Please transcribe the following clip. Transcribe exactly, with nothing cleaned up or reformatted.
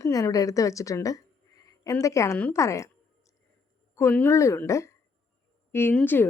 ഞാനിവിടെ എടുത്ത് വെച്ചിട്ടുണ്ട്. എന്തൊക്കെയാണെന്ന് പറയാം. കുഞ്ഞുള്ളിയുണ്ട്, ഇഞ്ചിയുണ്ട്.